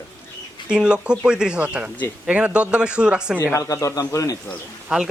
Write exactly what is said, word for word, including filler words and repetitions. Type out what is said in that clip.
তিন লক্ষ পঁয়ত্রিশ হাজার টাকা। জি। এখানে দরদামের সুযোগ রাখছেন কিনা? জি, হালকা দরদাম করে নিতে হবে। হালকা।